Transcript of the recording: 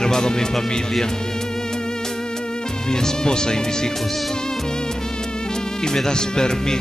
Conservado mi familia, mi esposa y mis hijos, y me das permiso.